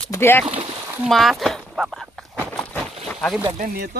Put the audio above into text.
দেখ মাছ বাবা। আগে ব্যাগটা নিয়ে তো।